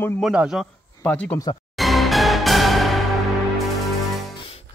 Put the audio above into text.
mon argent partir comme ça.